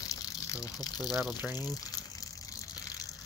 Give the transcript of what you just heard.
So hopefully that'll drain.